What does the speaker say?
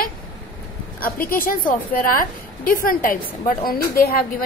Application software are different types, but only they have given.